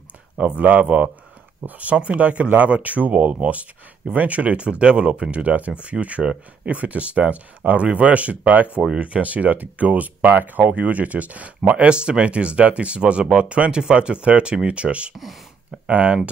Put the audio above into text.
of lava, something like a lava tube almost. Eventually it will develop into that in future if it stands. I'll reverse it back for you. You can see that it goes back, how huge it is. My estimate is that this was about 25 to 30 meters. And